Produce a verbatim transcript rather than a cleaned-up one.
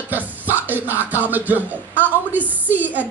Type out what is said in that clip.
Kɛ sa ena aka mɛ dwe mo. A wɔde sii.